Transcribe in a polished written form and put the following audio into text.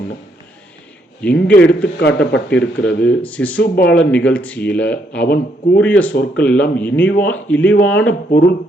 எங்கே எடுத்துக்காட்டப்பட்டிருக்கிறது? சிசுபாலன் நிகழ்ச்சியில் அவன் கூறிய சொற்கள் எல்லாம் இழிவான பொருள்.